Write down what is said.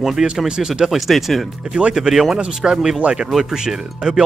One video is coming soon, so definitely stay tuned. If you like the video, why not subscribe and leave a like? I'd really appreciate it. I hope you all